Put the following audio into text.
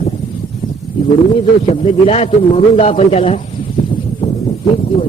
गुरुनी जो शब्द दिला तो मरून जा आपण त्याला. तीच जीवन.